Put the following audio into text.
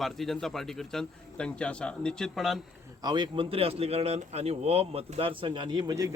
Bharatiya Janata party कडच्यान तांचे आसा. निश्चितपणान हांव एक मंत्री आसले कारणान आनी हो मतदारसंघ आनी ही म्हजी.